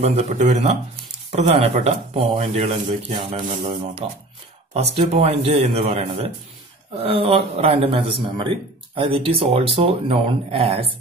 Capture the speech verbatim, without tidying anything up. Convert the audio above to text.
ബന്ധപ്പെട്ട് വരുന്ന പ്രധാനപ്പെട്ട പോയിന്റുകൾ എന്തൊക്കെയാണ് എന്നുള്ളത് നോക്കാം. ഫസ്റ്റ് പോയിന്റ് എന്ന് പറയുന്നത് random access memory, അതായത് it is also known as.